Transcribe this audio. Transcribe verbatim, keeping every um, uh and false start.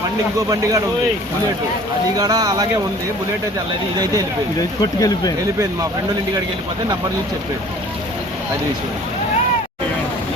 బండి ఇంకో బండి కూడా ఉంది బుల్లెట్, అది కూడా అలాగే ఉంది. బుల్లెట్ అయితే వెళ్ళలేదు, ఇదైతే వెళ్ళిపోయింది. ఇది కొట్టుకెళ్ళిపోయింది. వెళ్ళిపోయింది. మా ఫ్రెండ్ వాళ్ళ ఇంటికాడికి వెళ్ళిపోతే నెంబర్ చూసి చెప్పాడు. అది విషయం.